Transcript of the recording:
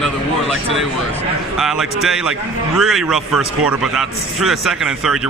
Another war like today was. Like today, like really rough first quarter, but that's through the second and third, you